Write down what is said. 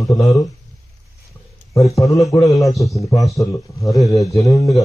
ఉంటున్నారు. మరి పనులకు కూడా వెళ్లాల్సి వస్తుంది పాస్టర్లు. అరే జెన్యున్గా.